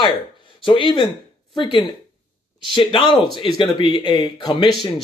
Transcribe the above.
So even freaking Shitdonald's is going to be a commission